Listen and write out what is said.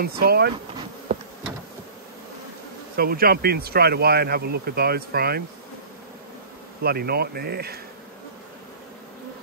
Side. So we'll jump in straight away and have a look at those frames. Bloody nightmare.